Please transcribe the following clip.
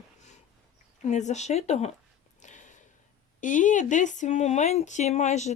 Не зашитого. І десь в моменті майже.